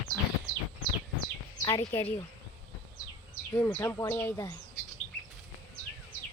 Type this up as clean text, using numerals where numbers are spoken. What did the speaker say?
આરી કેરીઓ જે મીઠામાં પાણી આવી જાય.